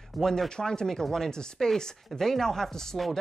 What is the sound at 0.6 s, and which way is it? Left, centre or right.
Speech, left.